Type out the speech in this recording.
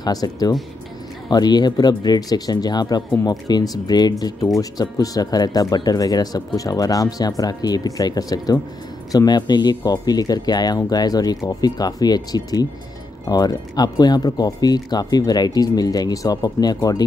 खा सकते हो। और ये है पूरा ब्रेड सेक्शन, जहाँ पर आपको muffins, bread, toast सब कुछ रखा रहता है, बटर वगैरह सब कुछ। आप आराम से यहाँ पर आके ये भी ट्राई कर सकते हो। सो मैं अपने लिए कॉफ़ी लेकर के आया हूँ गाइस, और ये कॉफ़ी काफ़ी अच्छी थी। और आपको यहाँ पर कॉफ़ी काफ़ी वैरायटीज़ मिल जाएंगी, सो आप अपने अकॉर्डिंग।